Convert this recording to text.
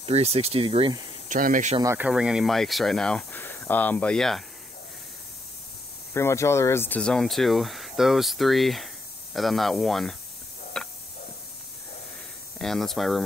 360 degree. Trying to make sure I'm not covering any mics right now. But yeah, pretty much all there is to zone 2. Those three, and then that one. And that's my room.